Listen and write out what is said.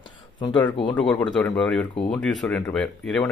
சுந்தரருக்கு ஊன்றுகோல் கொடுத்தவர் என்பதால் இவருக்கு ஊன்றீஸ்வரர் என்று பெயர். இறைவன்.